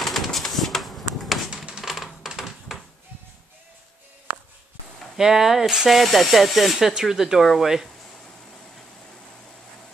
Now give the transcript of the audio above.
Yeah, it's sad that that didn't fit through the doorway.